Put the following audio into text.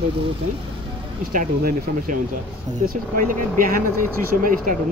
तपाईँको चाहिँ स्टार्ट हुँदैन, समस्या हुन्छ। त्यसपछि कहिलेकाहीँ बिहान चाहिँ चिसोमा स्टार्ट हुन।